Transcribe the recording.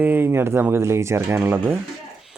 ഇനി അടുത്ത് നമുക്കിതിലേക്ക് ചേർക്കാനുള്ളത്.